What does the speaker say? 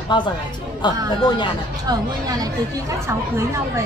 Bao giờ hả chị? Ở cái ngôi nhà này? Ở ngôi nhà này từ khi các cháu cưới nhau về.